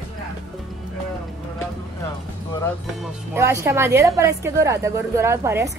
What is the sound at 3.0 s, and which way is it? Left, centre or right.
Speech, centre.